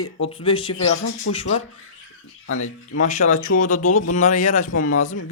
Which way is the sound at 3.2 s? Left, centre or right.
Left.